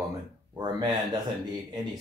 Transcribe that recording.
Woman, where a man doesn't need any.